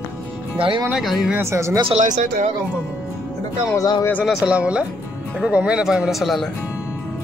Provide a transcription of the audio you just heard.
গাড়ী মানে গাড়ী হৈ আছে, যোনে চলাইছে তেওঁ গম পাব। এনেকুৱা মজা হৈ আছে ন চলাবলৈ, একো গমেই নাপায় মানে চলালে।